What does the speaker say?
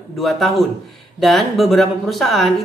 2 tahun. Dan beberapa perusahaan